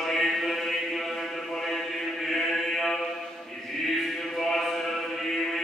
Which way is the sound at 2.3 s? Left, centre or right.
Centre.